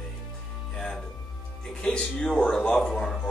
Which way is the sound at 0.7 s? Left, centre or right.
Centre.